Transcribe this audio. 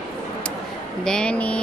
Denny.